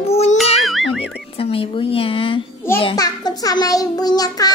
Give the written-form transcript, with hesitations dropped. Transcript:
Ibunya. Oh, dia takut sama ibunya. Dia takut sama ibunya.